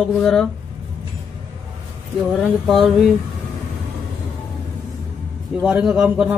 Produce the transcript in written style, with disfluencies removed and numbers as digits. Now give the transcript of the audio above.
वगैरह, ये हॉर्न के तार भी, ये वायरिंग का काम करना।